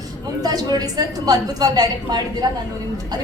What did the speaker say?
Mumtaz Murali sir, ತುಂಬಾ ಅದ್ಭುತವಾಗಿ direct ಮಾಡಿದ್ದೀರಾ. ನಾನು ನಿಮ್